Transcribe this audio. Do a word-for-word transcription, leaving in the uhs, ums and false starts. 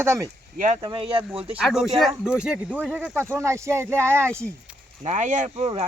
તમે. યાર, તમે યાર બોલતે શીખો આ ડોશીએ પેલા. ડોશીએ કીધું હશે કે કચરો નાખ્યા એટલે આયા હશી. ના યાર, પેલો.